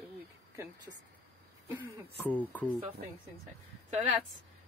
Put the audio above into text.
We can just Cool. store things inside. So that's.